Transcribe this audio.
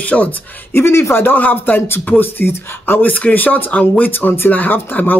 Even if I don't have time to post it, I will screenshot and wait until I have time.